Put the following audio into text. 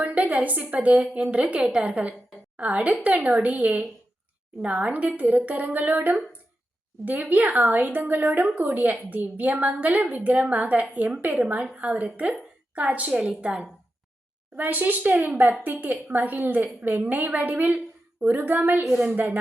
கொண்டு தரிசிப்பது என்று கேட்டார்கள். அடுத்த நொடியே 4 திருக்கரங்களோடும் திவ்ய ஆயுதங்களோடும் கூடிய திவ்ய மங்கள விக்கிரமாக எம்பெருமான் அவருக்கு காட்சியளித்தான். வசிஷ்டரின் பக்திக்கு மகிழ்ந்து வெண்ணெய் வடிவில் உருகாமல் இருந்த